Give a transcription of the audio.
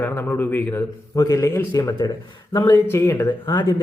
നമ്മളിവിടെ ഉപയോഗിക്കുന്നത്. ഓക്കെ അല്ലേ? LCM method നമ്മൾ ചെയ്യേണ്ടത് ആദ്യം.